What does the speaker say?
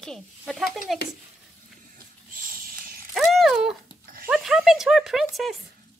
Okay, what happened next? Oh, what happened to our princess?